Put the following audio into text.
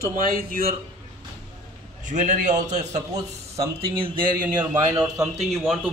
Customize your jewelry also. If suppose something is there in your mind or something you want to